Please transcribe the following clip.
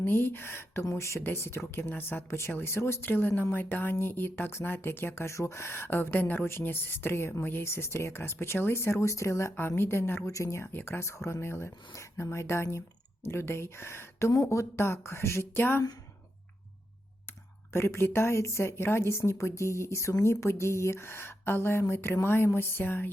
Тому що 10 років назад почались розстріли на Майдані, і так, знаєте, як я кажу, в день народження сестри, моєї сестри якраз почалися розстріли, а мій день народження якраз хоронили на Майдані людей. Тому от так життя переплітається, і радісні події, і сумні події, але ми тримаємося.